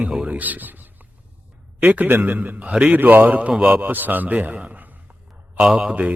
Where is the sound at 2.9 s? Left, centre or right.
Right.